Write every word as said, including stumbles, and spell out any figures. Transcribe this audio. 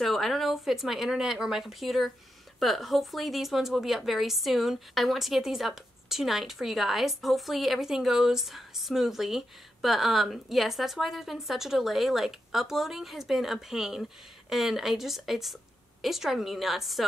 So I don't know if it's my internet or my computer, but hopefully these ones will be up very soon. I want to get these up tonight for you guys. Hopefully everything goes smoothly. But um, yes, that's why there's been such a delay. Like, uploading has been a pain, and I just, it's, it's driving me nuts. So.